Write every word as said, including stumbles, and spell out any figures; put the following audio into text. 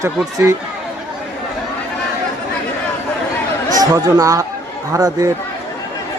করছি স্বজন হারাদের।